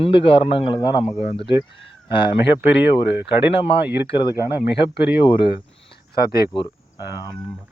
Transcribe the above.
காரணங்களும் தான் நமக்கு வந்துட்டு மிகப்பெரிய ஒரு கடினமாக இருக்கிறதுக்கான மிகப்பெரிய ஒரு சாத்தியக்கூறு.